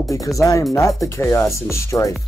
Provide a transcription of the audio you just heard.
Because I am not the chaos and strife.